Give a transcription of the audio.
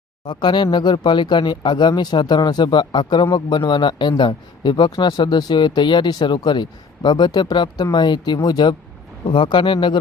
વાંકાનેર નગરપાલિકાની આગામી સાધારણ સભા આક્રમક બનવાના એંધાણ, વિપક્ષના સદસ્યોએ તૈયારી શરૂ કરી. બાબતે પ્રાપ્ત માહિતી મુજબ, વાંકાનેર નગર.